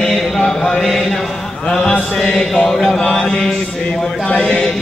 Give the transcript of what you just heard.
Prabhave Namaste Gauravani Srimurtaye.